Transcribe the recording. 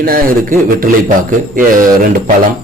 விநாயகருக்கு வெற்றிலை பாக்கு, 2 பழம்.